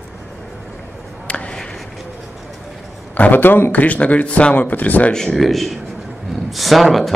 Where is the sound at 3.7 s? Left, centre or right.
Left.